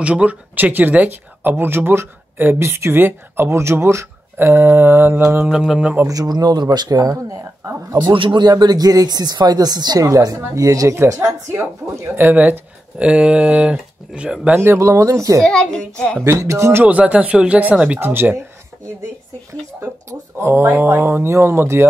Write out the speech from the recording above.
Cubur çekirdek, abur cubur bisküvi, abur cubur abur cubur ne olur başka ya? Bu ne? Abur cubur yani böyle gereksiz, faydasız şeyler, yiyecekler. Çantaya. Evet. Ben de bulamadım ki. Süre bitti. Bitince o zaten söyleyecek sana bitince. 6, 7, 8, 9, 10. Bye bye. Oo, niye olmadı ya?